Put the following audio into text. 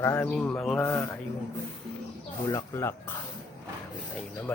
Maraming mga ayun, bulaklak. Nakita nyo naman.